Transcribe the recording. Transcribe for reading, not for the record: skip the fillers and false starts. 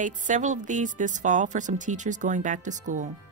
Made several of these this fall for some teachers going back to school.